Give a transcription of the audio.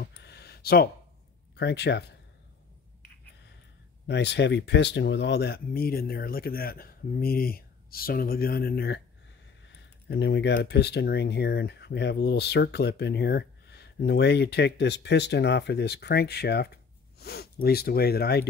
So, crankshaft. Nice heavy piston with all that meat in there. Look at that meaty son of a gun in there. And then we got a piston ring here, and we have a little circlip in here. And the way you take this piston off of this crankshaft, at least the way that I